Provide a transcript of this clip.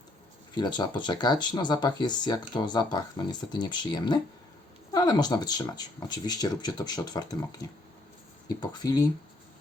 Chwilę trzeba poczekać. No zapach jest jak to zapach, no niestety nieprzyjemny, ale można wytrzymać. Oczywiście róbcie to przy otwartym oknie. I po chwili.